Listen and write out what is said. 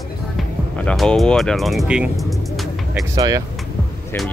Ada Howo, ada Lonking, Exa ya. CMG.